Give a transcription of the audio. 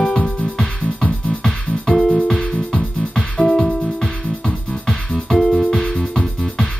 (no speech)